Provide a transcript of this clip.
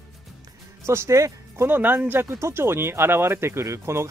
そして、この軟弱徒長に現れてくるこの